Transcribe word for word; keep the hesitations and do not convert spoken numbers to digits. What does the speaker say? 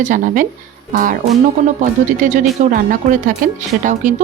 জানাবেন। আর অন্য কোনো পদ্ধতিতে যদি কেউ রান্না করে থাকেন, সেটাও কিন্তু।